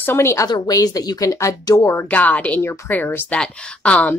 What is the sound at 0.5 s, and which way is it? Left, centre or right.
Speech, left.